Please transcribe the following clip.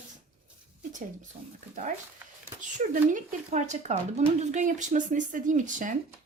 Bitirdim sonuna kadar. Şurada minik bir parça kaldı. Bunun düzgün yapışmasını istediğim için.